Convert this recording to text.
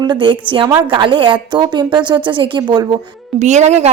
দেখছি। আমার গালে এত পিম্পলস হচ্ছে সে কি বলবো। বিয়ের আগে।